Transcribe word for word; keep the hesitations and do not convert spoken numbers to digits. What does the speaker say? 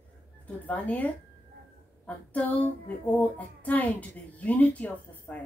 Tot wanneer? Until we all attain to the unity of the faith.